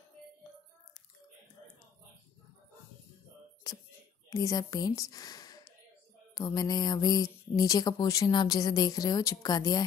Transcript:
These are paints. तो मैंने अभी नीचे का पोर्शन आप जैसे देख रहे हो चिपका दिया।